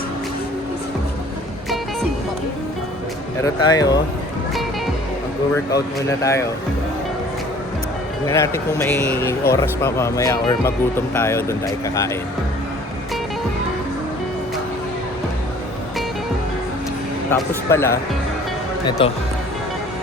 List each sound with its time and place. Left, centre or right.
3.4 s speech: centre
5.5 s speech: centre
8.3 s speech: centre
17.3 s speech: centre